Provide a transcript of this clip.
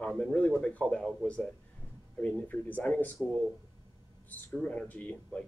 And really what they called out was that, I mean, if you're designing a school, screw energy, like.